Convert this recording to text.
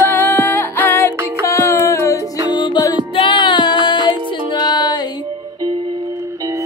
Because you're about to die tonight.